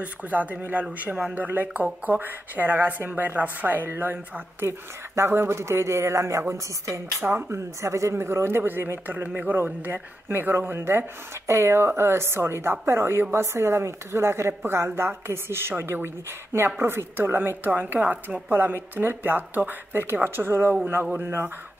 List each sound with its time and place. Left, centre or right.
0.0 s speech: right
7.2 s speech: right
7.5 s speech: right